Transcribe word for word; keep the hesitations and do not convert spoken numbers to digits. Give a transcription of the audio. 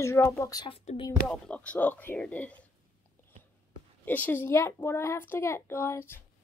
Roblox have to be Roblox? Look, here it is. This is yet what I have to get, guys.